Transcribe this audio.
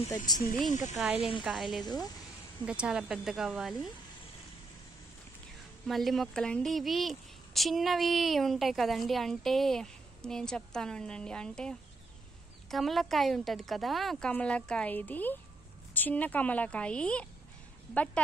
వచ్చింది, ఇంకా కాయలేం కాయలేదు, ఇంకా చాలా పెద్దగా అవ్వాలి. మల్లి మొక్కలండి ఇవి చిన్నవి ఉంటాయి కదండి, అంటే నేను చెప్తాను ఉండండి, అంటే కమలకాయ ఉంటుంది కదా, కమలకాయ ఇది చిన్న కమలకాయ, బట్.